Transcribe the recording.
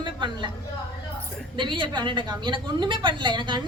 பண்ணல. இந்த வீடியோ போய் அண்ணன் காமி. எனக்கு ஒண்ணுமே பண்ணல. எனக்கு அண்ணன்.